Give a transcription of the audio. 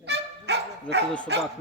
Вже коли собак